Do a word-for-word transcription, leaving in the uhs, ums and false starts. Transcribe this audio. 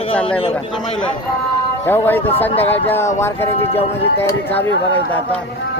चाललंय बघा. हे बघा, इथं संध्याकाळच्या वारकऱ्यांची जेवणाची तयारी चालू आहे बघा इथं आता.